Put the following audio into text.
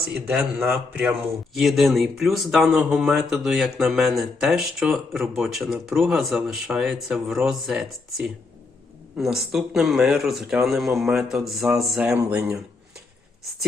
Іде напряму. Єдиний плюс даного методу, як на мене, те, що робоча напруга залишається в розетці. Наступним ми розглянемо метод заземлення. З